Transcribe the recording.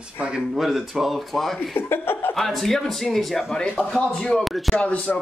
It's fucking, what is it, 12 o'clock? Alright, so you haven't seen these yet, buddy. I called you over to try this out.